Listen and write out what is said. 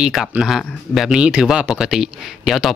กลับนะฮะแบบนี้ถือว่าปกติ เดี๋ยวต่อ